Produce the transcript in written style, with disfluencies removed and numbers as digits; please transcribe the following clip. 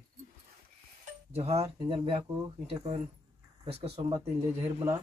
ᱡᱚᱦᱟᱨ ᱧᱮᱧᱮᱞ ᱵᱚᱭᱦᱟ ᱠᱚ, ᱤᱧ ᱴᱷᱮᱱ ᱠᱷᱚᱱ ᱨᱟᱹᱥᱠᱟᱹ ᱥᱚᱢᱵᱟᱫ ᱛᱤᱧ ᱞᱟᱹᱭ ᱡᱟᱹᱦᱤᱨ ᱵᱚᱱᱟ᱾